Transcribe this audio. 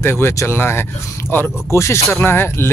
हुए चलना है और कोशिश करना है।